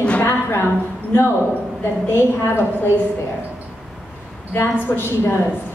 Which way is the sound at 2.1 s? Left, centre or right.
Left.